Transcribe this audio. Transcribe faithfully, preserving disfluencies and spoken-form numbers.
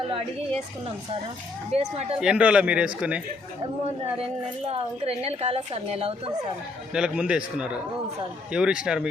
అడిగి వేసుకున్నాం sir base మటలు. ఎన్ని రోజుల మీరు వేసుకుని? మూడు రెండు నెలలు, ఇంకా రెండు నెలలు కాలేదు సార్, నెల అవుతుంది సార్. నెలకు ముందు వేసుకున్నారు? అవును సార్. ఎవరు ఇచ్చినారు మీకు?